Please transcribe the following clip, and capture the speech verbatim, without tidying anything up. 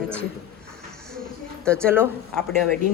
છે. તો ચલો, આપણે હવે.